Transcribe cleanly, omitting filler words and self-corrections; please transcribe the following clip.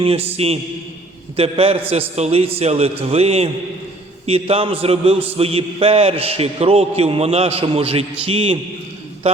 Вільнюсі, тепер це столиця Литви, і там зробив свої перші кроки в монашому житті.